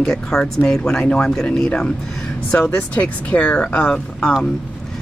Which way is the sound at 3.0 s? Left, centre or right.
Left.